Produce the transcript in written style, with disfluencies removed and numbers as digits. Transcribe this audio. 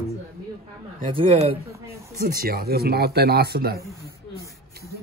你看这个字体啊，这个是带拉丝的。